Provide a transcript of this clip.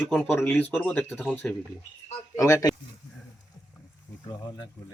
কিছুক্ষণ পর রিলিজ করবো, দেখতে থাকুন সেই ভিডিও। আমাকে একটা।